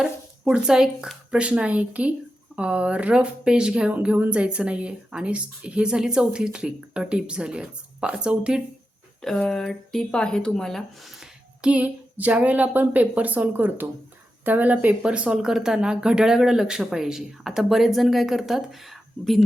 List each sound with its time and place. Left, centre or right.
0.4 s a woman's voice: centre
9.5 s a woman's voice: centre
11.6 s a sound: right
15.0 s a woman's voice: right
15.4 s speech: centre